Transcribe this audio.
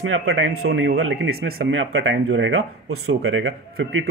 इसमें आपका time show नहीं होगा, लेकिन इसमें सब में आपका टाइम जो रहेगा वो शो करेगा। 52।